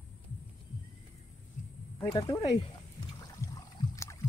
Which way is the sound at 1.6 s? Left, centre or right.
Left.